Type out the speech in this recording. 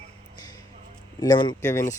11 kV.